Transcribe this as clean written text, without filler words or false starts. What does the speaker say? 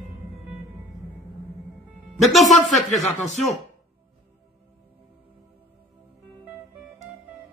Maintenant, faut faire très attention.